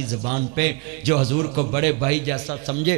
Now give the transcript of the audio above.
ज़बान पे जो हजूर को बड़े भाई जैसा समझे।